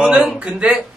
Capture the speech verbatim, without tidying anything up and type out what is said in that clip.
는 근데.